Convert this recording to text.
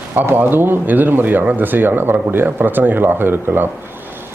அப்போ அதுவும் எதிர்மறையான திசையான வரக்கூடிய பிரச்சனைகளாக இருக்கலாம்.